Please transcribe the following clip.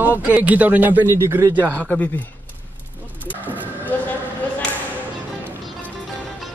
Oke, kita udah nyampe nih di gereja HKBP. 21.